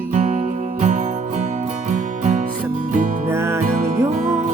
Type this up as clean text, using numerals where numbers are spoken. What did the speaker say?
Sambit na ng iyong.